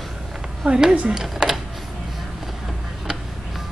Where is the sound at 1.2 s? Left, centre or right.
Centre.